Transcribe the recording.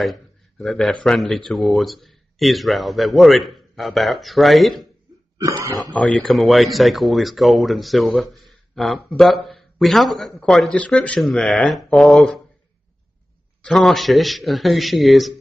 That they're friendly towards Israel. They're worried about trade. Are you come away to take all this gold and silver? But we have quite a description there of Tarshish and who she is.